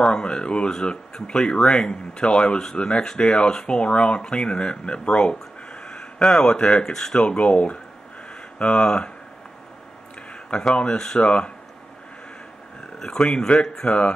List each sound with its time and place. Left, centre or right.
0.0 s speech: left
6.9 s speech: centre
7.2 s speech: left
10.5 s speech: left
13.0 s speech: centre